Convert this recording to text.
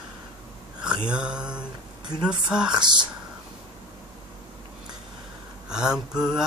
Rien qu'une farce, un peu.